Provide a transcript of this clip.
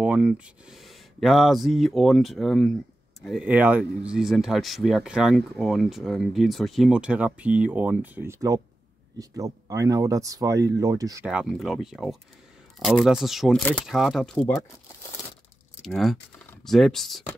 Und ja, sie und er, sie sind halt schwer krank und gehen zur Chemotherapie und ich glaube, einer oder zwei Leute sterben, glaube ich auch. Also das ist schon echt harter Tobak. Ja, selbst